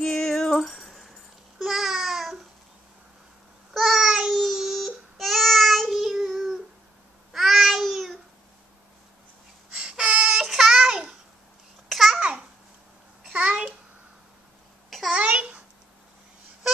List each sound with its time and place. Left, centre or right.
0.0 s music: centre
1.6 s babbling: centre
3.7 s babbling: centre
9.8 s a sound: centre
10.4 s child singing: centre
11.9 s babbling: centre
12.2 s babbling: centre
15.0 s babbling: centre